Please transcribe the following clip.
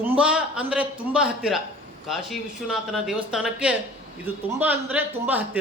ತುಂಬ ಅಂದರೆ ತುಂಬ ಹತ್ತಿರ. ಕಾಶಿ ವಿಶ್ವನಾಥನ ದೇವಸ್ಥಾನಕ್ಕೆ ಇದು ತುಂಬ ಅಂದರೆ ತುಂಬ ಹತ್ತಿರ.